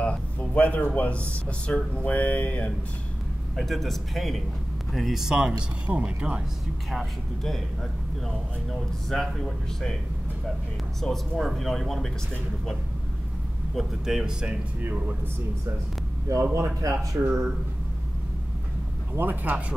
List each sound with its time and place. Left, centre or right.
0.0 s speech: left
3.5 s speech: centre
5.6 s speech: right
6.9 s speech: centre
9.1 s speech: centre
11.0 s speech: centre
13.7 s speech: centre
14.8 s speech: right
16.3 s a man's voice: right
19.1 s speech: right